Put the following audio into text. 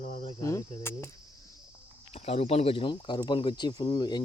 కరువు పనికి వచ్చినాం. కరువు పనికి వచ్చి ఫుల్.